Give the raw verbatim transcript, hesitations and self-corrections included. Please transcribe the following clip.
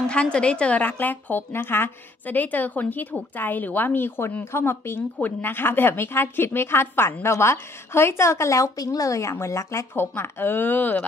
ท่านจะได้เจอรักแรกพบนะคะ จะได้เจอคนที่ถูกใจหรือว่ามีคนเข้ามาปิ๊งคุณนะคะ แบบไม่คาดคิดไม่คาดฝันแบบว่า เฮ้ยเจอกันแล้วปิ๊งเลยอ่ะเหมือนรักแรกพบอ่ะเออ